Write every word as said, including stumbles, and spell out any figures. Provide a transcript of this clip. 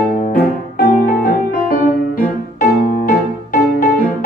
(no speech)